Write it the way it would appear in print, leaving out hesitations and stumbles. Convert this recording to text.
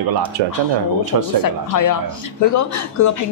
個辣醬真係好出色㗎啦。係啊，佢個拼。